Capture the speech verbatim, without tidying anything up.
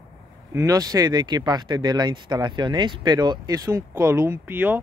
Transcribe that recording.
No sé de qué parte de la instalación es, pero es un columpio.